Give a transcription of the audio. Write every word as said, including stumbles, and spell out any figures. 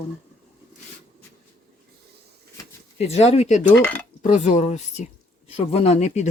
Піджарюйте до прозорості, щоб вона не під.